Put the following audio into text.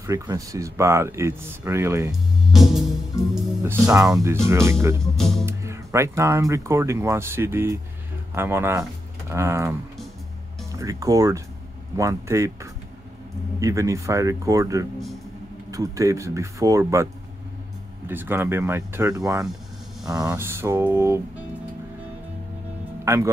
Frequencies, but it's really, the sound is really good. Right now I'm recording one CD. I'm gonna record one tape, even if I recorded two tapes before, but this is gonna be my third one. So I'm gonna